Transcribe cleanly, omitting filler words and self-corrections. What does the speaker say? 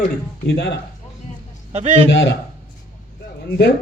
ನೋಡಿ, ಈ ದಾರ, ಈ ದಾರ ಒಂದು.